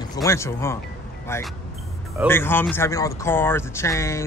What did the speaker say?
Influential, huh? Like, big homies having all the cars, the chains.